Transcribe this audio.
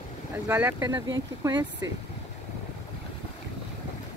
Mas vale a pena vir aqui conhecer.